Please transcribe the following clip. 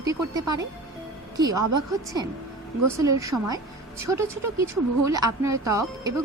করতে পারে? কি অবাক হচ্ছেন? গোসলের সময় ছোট ছোট কিছু ভুল আপনার ত্বক এবং